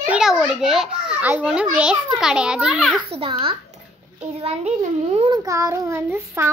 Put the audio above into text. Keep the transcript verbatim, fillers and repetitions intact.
ஸ்பீடாக ஓடுது. அது ஒன்றும் வேஸ்ட் கிடையாது, யூஸ் தான். இது வந்து இந்த மூணு காரும் வந்து.